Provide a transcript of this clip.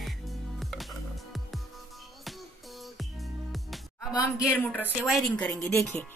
अब हम gear motor से वायरिंग करेंगे। देखिए।